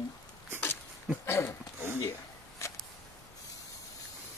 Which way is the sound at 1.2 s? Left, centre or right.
Left.